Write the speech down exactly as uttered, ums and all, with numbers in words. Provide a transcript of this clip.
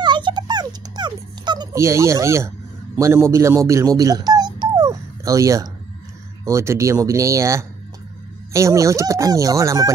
Cepetan, cepetan. Kita naik Iya, iya, iya. Mana mobilnya, mobil, mobil. Itu, itu. Oh iya. Oh, itu dia mobilnya ya. Ayo Mio, cepetan Mio, lama.